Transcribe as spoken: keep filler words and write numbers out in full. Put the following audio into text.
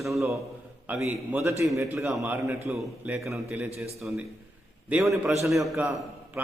అవి మొదటి మెట్లుగా మారినట్లు లేఖనం తెలియజేస్తుంది. దేవుని ప్రజల యొక్క.